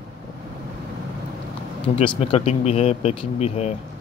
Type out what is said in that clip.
क्योंकि इसमें कटिंग भी है, पैकिंग भी है।